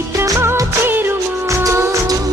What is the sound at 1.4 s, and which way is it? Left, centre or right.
Music, right.